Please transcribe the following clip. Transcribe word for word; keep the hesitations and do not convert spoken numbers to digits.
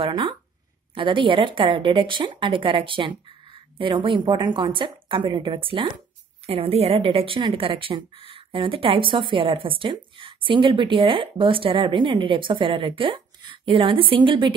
போகிறோம்னா அதாவது எரர் கர detection and correction. இது ரொம்ப important concept computer நெட்ஒர்க்ஸில். இதில் வந்து error detection and correction. அதில் வந்து types of error first single bit error, burst error அப்படின்னு ரெண்டு types of error இருக்குது. இதில் வந்து சிங்கிள் பிட்.